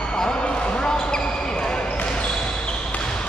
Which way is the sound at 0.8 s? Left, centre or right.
Centre.